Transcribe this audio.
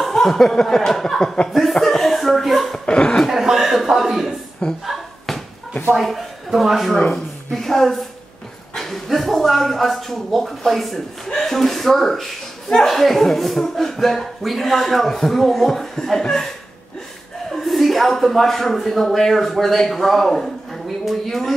This simple circuit can help the puppies fight the mushrooms, because this will allow us to look places, to search for things that we do not know. We will look and seek out the mushrooms in the layers where they grow, and we will use